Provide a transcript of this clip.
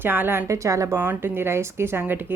చాలా అంటే చాలా బాగుంటుంది రైస్కి సంగటికి.